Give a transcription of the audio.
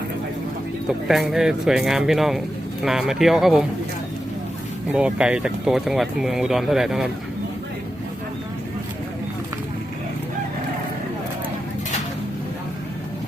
ตกแต่งได้สวยงามพี่น้องนามาเที่ยวครับผม บ่ไกลจากตัวจังหวัดเมืองอุดรเท่าไหร่นะครับ